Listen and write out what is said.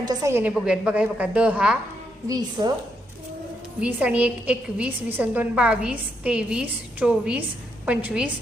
साह्याने बघूयात. बघा, हे बघा, 10, 20, 20 आणि 1 21, 20 आणि 2 22, 23, 24, 25.